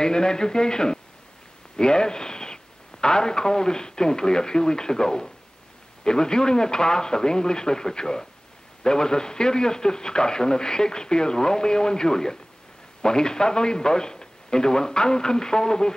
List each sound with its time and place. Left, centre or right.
0.0 s a man's voice: left